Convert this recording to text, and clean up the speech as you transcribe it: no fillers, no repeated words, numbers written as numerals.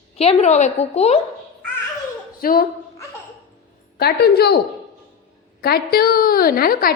કેમ રોવે કુકુ? શું કાર્ટૂન જોવું? કાર્ટૂન, હાલો.